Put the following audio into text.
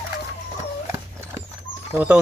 Ô tô.